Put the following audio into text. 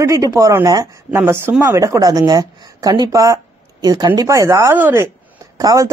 திருடிட்டு போறோன்னு நம்ம சும்மா விடக்கூடாதுங்க. கண்டிப்பா இது கண்டிப்பா ஏதாவது ஒரு காவல்துறை.